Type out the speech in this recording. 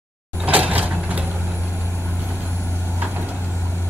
(no speech)